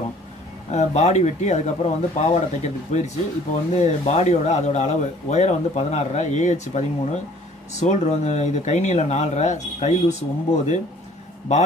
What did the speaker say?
பாடி வெட்டி அதுக்கப்புறம் வந்து பாவாடை தைக்கிறதுக்கு போயிடுச்சு. இப்போ வந்து பாடியோட அதோட அளவு உயரம் வந்து 16.5, AH 13, ஷோல்டர் வந்து இது கை நீளம் 4.5, கை லூஸ் 9.